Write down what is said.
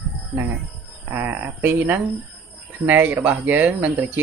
ហ្នឹងហើយ។ អាពីរហ្នឹង ភ្នែករបស់យើងនិងត្រចៀក។